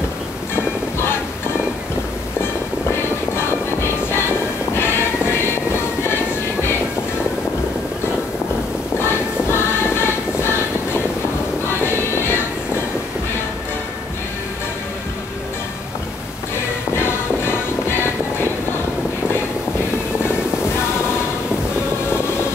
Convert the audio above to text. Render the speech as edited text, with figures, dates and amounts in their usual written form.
What? Really combination. Every move that she makes. One smile and suddenly nobody else will do. You know you'll never be lonely with Two Tone.